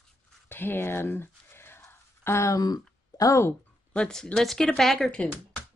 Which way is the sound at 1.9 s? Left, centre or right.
Left.